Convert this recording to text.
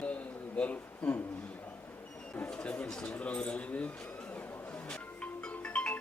బరువు. చెప్పండి చంద్రబాబు గారు, ఏమైంది?